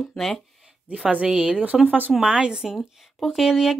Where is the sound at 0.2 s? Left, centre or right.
Centre.